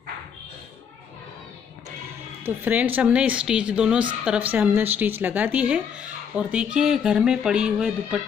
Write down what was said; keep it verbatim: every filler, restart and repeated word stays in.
तो फ्रेंड्स, हमने स्टिच दोनों तरफ से हमने स्टिच लगा दी है। और देखिए घर में पड़ी हुए दुपट्टे।